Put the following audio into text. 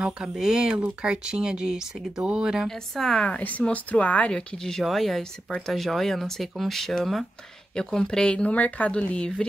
O cabelo, cartinha de seguidora. Esse mostruário aqui de joia, esse porta-joia, não sei como chama, eu comprei no Mercado Livre.